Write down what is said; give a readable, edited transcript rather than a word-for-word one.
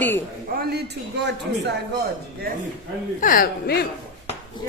Only to God, to Sir God. Yes. Ah, mi.